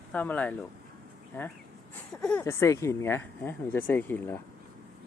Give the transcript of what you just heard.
ทำอะไรลูก ฮะ จะเสกหินไงฮะหนูจะเสกหินเหรอ?